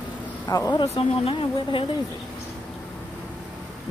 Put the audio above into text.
I ordered some online. Where the hell is it?